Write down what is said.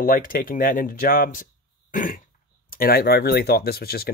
Like taking that into jobs. And I really thought this was just going